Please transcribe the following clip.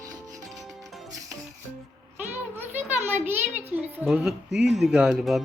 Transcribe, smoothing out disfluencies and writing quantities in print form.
Ama bozuk ama bir bitmiş. Bozuk değildi galiba.